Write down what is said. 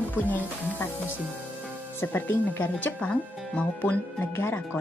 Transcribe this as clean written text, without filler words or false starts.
Mempunyai 4 musim, seperti negara Jepang maupun negara Korea.